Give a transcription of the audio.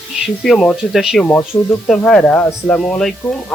সুপ্রিয় মৎস্য চাষী ও মৎস্য উদ্যোক্তা ভাইরা, আসসালামু আলাইকুম।